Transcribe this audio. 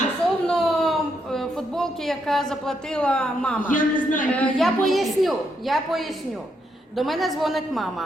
Стосовно футболки, яка заплатила мама. Я не знаю, які Я футболки. поясню, я поясню. До мене дзвонить мама.